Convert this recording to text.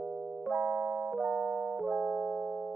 (no speech)